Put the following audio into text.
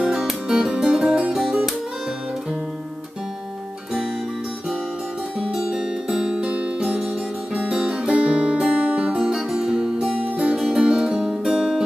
(no speech)